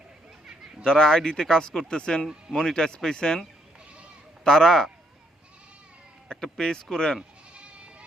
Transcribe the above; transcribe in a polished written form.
যারা আইডিতে কাজ করতেছেন, মনিটাইজ পাইছেন, তারা একটা পেজ করেন।